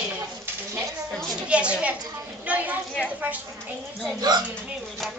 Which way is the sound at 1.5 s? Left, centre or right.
Centre.